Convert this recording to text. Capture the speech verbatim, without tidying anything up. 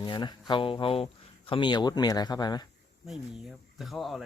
เงี้ยนะเขาเขาเขามีอาวุธมีอะไรเข้าไปไหม ไม่มีครับแต่เขาเอาอะไร